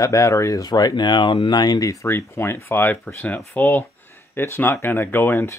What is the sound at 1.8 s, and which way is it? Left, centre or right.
Speech, left.